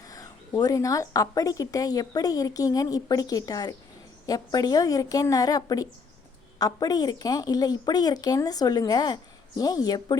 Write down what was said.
ஒரு நாள் அப்படிக்கிட்ட எப்படி இருக்கீங்கன்னு இப்படி கேட்டார். எப்படியோ இருக்கேன்னாரு அப்படி. அப்படி இருக்கேன் இல்லை இப்படி இருக்கேன்னு சொல்லுங்க, ஏன் எப்படி.